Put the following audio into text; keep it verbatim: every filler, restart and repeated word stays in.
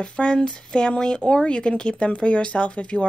Friends, family, or you can keep them for yourself if you are.